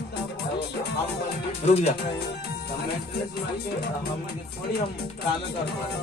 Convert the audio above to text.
हम रुक जा। मेंटेनेंस मालिक हमनी के थोड़ी हम कामे करत।